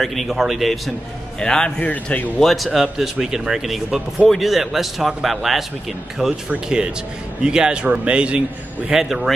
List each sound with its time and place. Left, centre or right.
0.0 s speech: centre
1.4 s a man's voice: centre
2.4 s speech: centre